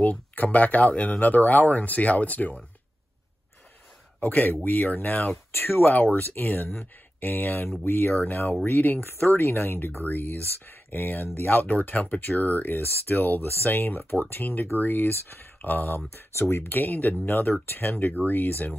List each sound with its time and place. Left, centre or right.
0.0 s speech: left
4.2 s speech: left
5.5 s speech: left
8.1 s speech: left
8.6 s speech: left
11.6 s speech: left
16.1 s speech: left